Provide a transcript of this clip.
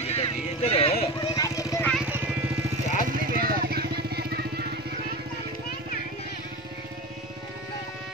بیٹا جی، ادھر۔